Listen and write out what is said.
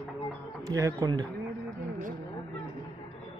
यह है कुंड।